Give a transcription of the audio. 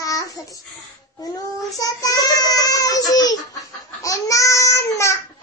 ምኑ ሰጠሽ እናና።